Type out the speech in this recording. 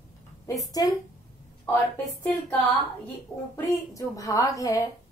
Pistil, और pistil का ये ऊपरी जो भाग है।